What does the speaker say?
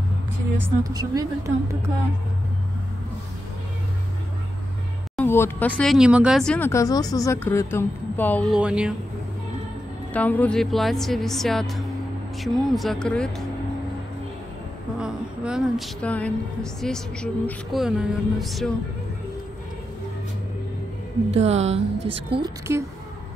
Интересно, тоже мебель там такая. Вот, последний магазин оказался закрытым в Паулоне. Там вроде и платья висят. Почему он закрыт? Валенштайн. Здесь уже мужское, наверное, все. Да, здесь куртки.